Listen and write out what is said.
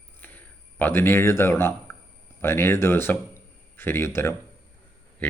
17 തവണ, 17 ദിവസം ശരിയുത്തരം.